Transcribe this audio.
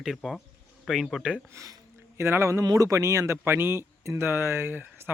கட்டியிருப்போம் டொயின் போட்டு. இதனால் வந்து மூடு பனி, அந்த பனி இந்த.